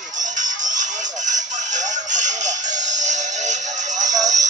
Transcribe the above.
Cierra, se van para afuera. Ok, mandas.